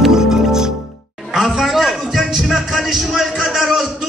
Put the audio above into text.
Афанди гуфтан чима қади шумо инқадар дароз?